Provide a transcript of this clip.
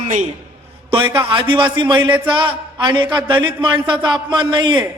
नाहीये, तो एका आदिवासी महिलेचा आणि एका दलित माणसाचा अपमान नाहीये.